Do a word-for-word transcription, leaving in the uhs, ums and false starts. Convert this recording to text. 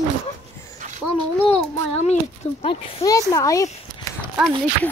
Lan oğlum ayağımı yırttım. Lan küfür etme, ayıp. Lan ne küfür.